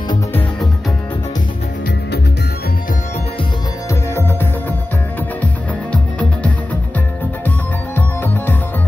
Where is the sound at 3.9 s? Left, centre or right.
Left.